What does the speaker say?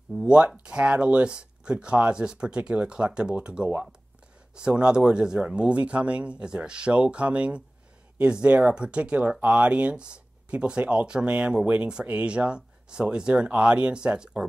What catalyst could cause this particular collectible to go up? So in other words, is there a movie coming? Is there a show coming? Is there a particular audience? People say Ultraman, we're waiting for Asia. So is there an audience that's, or